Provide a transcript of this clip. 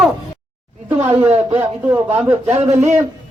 ಇದು ಬಾಂಬೆ ಜಾಗದಲ್ಲಿ.